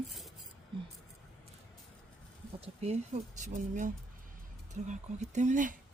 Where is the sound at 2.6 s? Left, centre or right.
Right.